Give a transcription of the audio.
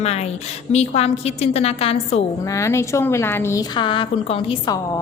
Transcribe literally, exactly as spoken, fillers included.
ม่ๆ มีความคิดจินตนาการสูงนะในช่วงเวลานี้ค่ะ คุณกองที่สอง